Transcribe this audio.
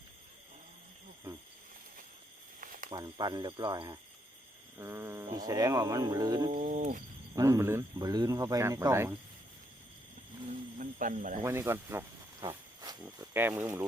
หวานปั่นเรียบร้อยฮะ นี่แสดงว่ามันบ่ลื่น มันบ่ลื่น บ่ลื่นเข้าไปในต๊องมัน มันปั่นบ่ได้ เอาไว้นี่ก่อนเนาะ ครับ แก้มือมันหลุด